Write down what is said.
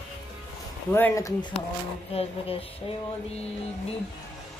We're in the control room because we're gonna show you all the new.